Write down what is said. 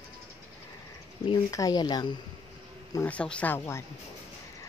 Yung kaya lang, mga sausawan.